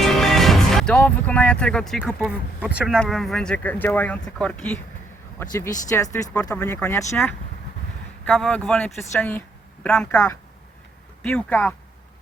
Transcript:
Do wykonania tego triku potrzebna wam będzie działające korki. Oczywiście strój sportowy niekoniecznie. Kawałek wolnej przestrzeni, bramka, piłka.